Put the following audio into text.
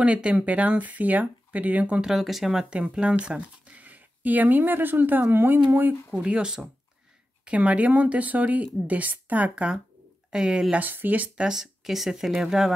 Pone temperancia, pero yo he encontrado que se llama templanza. Y a mí me resulta muy, muy curioso que María Montessori destaca las fiestas que se celebraban.